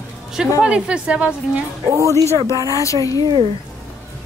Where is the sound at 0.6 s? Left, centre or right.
Centre.